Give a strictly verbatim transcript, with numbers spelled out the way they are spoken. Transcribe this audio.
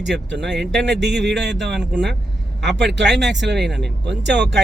చెప్తున్నా. వెంటనే దిగి వీడియో చేద్దాం అనుకున్నా, అప్పటి క్లైమాక్స్లో పోయినా నేను కొంచెం ఒక.